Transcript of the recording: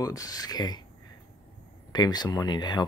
Okay. Pay me some money to help.